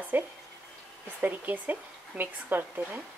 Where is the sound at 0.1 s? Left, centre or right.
Right.